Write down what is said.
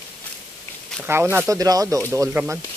Kakaon na to dira o dool raman.